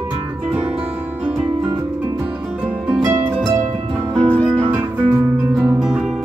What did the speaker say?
(no speech)